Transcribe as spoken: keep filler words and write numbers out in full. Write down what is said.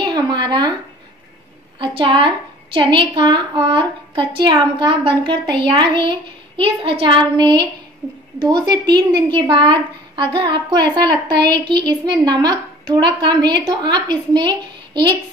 ये हमारा अचार चने का और कच्चे आम का बनकर तैयार है। इस अचार में दो से तीन दिन के बाद अगर आपको ऐसा लगता है कि इसमें नमक थोड़ा कम है तो आप इसमें एक।